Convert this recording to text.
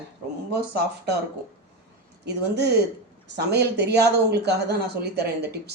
ரொம்ப சாஃப்டாக இருக்கும். இது வந்து சமையல் தெரியாதவங்களுக்காக தான் நான் சொல்லித்தரேன் இந்த டிப்ஸ்.